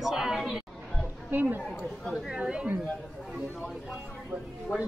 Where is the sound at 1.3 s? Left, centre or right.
Right.